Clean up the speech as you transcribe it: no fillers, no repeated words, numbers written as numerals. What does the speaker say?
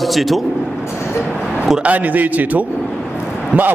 Ceto? Qur'ani zai ceto?